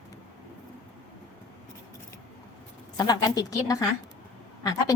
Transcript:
สำหรับการติดกิ๊บนะคะ ถ้าเป็น